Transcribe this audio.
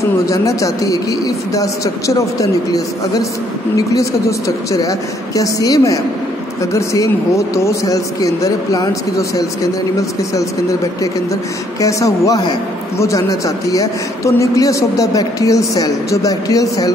जानना चाहती है कि if the structure of the nucleus, अगर न्यूक्लियस का जो स्ट्रक्चर है क्या सेम है, अगर सेम हो तो सेल्स के अंदर, प्लांट्स के जो सेल्स के अंदर, एनिमल्स के सेल्स के अंदर, बैक्टीरिया के अंदर कैसा हुआ है वो जानना चाहती है। तो nucleus of the bacterial cell, जो बैक्टीरियल सेल।